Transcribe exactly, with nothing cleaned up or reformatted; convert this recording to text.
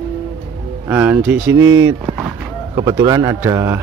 Nah, di sini kebetulan ada.